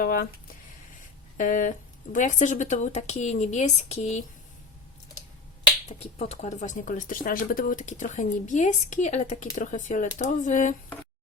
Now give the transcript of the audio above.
Bo ja chcę, żeby to był taki niebieski, taki podkład właśnie kolorystyczny, ale żeby to był taki trochę niebieski, ale taki trochę fioletowy.